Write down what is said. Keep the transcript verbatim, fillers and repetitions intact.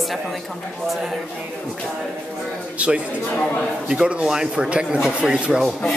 Definitely comfortable today. Okay. So you go to the line for a technical free throw.